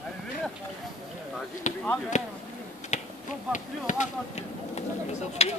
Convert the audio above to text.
Abi çok bastırıyor, at at diyor.